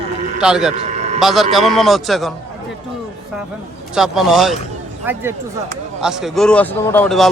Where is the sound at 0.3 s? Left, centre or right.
Centre.